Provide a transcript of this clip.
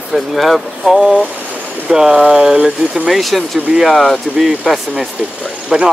And you have all the legitimation to be pessimistic. Right. But no,